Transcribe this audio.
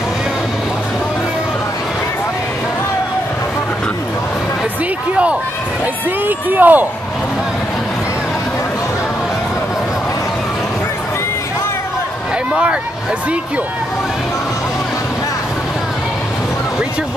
Ezekiel! Ezekiel! Hey, Mark, Ezekiel. Reach your